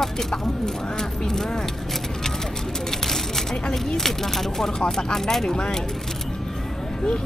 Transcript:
แบบติดตามหัวฟินมาก อันนี้อะไร20นะคะทุกคนขอสักอันได้หรือไม่ นี่